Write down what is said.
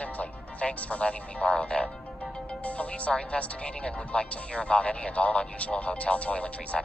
Simply, thanks for letting me borrow them. Police are investigating and would like to hear about any and all unusual hotel toiletries.